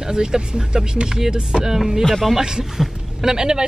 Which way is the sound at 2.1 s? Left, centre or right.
Centre.